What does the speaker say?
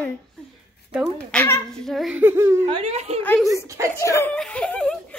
Don't. How do I use ketchup?